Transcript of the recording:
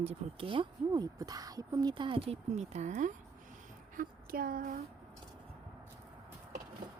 이제 볼게요. 오, 이쁘다. 이쁩니다. 아주 이쁩니다. 합격.